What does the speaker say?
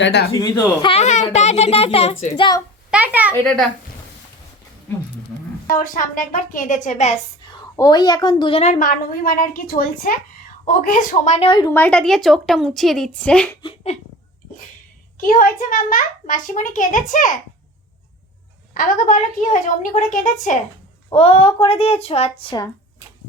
Tata. সীমিত। হ্যাঁ হ্যাঁ, টাটা টাটা, যাও, টাটা। এই টাটা। ওর সামনে একবার কেঁদেছে, ব্যাস। ওই এখন দুজনের মান অভিমান আর কি চলছে। ওকে সমানে ওই রুমালটা দিয়ে চোখটা মুছিয়ে দিচ্ছে। কি হয়েছে মাম্মা? মাসিমণি কেঁদেছে? আমাকে বলো কি হয়েছে, অমনি করে কেঁদেছে? ও করে দিয়েছো, আচ্ছা।